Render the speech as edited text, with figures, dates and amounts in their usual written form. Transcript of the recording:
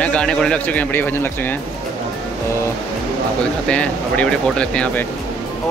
गाने गोने लग चुके हैं, बढ़िया भजन लग चुके हैं, तो आपको दिखाते हैं और बड़ी बड़ी फोटो लेते हैं यहाँ पे।